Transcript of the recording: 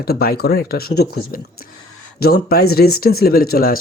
একটা বাই করার একটা সুযোগ খুঁজবেন। যখন প্রাইস রেজিস্ট্যান্স লেভেলে চলে আসে।